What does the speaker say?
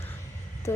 তো।